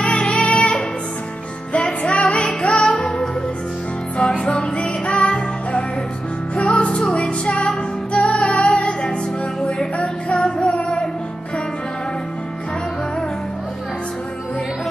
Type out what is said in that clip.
It is. That's how it goes. Far from the others, close to each other. That's when we're a cover, cover, cover. That's when we're.